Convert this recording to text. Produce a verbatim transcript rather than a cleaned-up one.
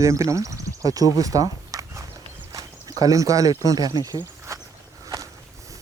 తెంపినాం, అది చూపిస్తా. కలింకాయలు ఎట్లుంటాయి అనేసి.